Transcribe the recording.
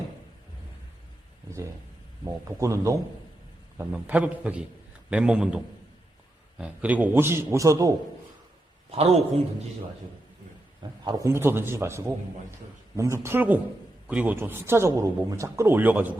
이제 뭐 복근 운동, 그다음에 팔굽혀펴기, 맨몸 운동. 예, 그리고 오셔도 바로 공 던지지 마시고, 예, 바로 공부터 던지지 마시고 몸 좀 풀고, 그리고 좀 순차적으로 몸을 쫙 끌어올려가지고.